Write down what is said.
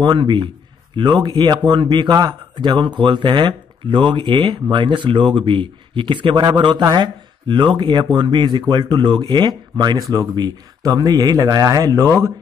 Upon b, log a upon b का जब हम खोलते हैं log a minus log b, ये किसके बराबर होता है, log a upon b is equal to log a minus log b। तो हमने यही लगाया है log।